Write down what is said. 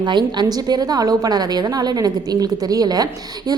எங்கள் 5 பேரை தான் அலோவ் பண்ணார். அது எதனாலன்னு எங்களுக்கு தெரியலை.